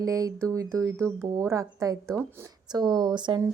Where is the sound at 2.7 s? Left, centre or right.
Right.